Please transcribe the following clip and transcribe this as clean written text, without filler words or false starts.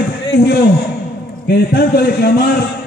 Colegio que de tanto declamar.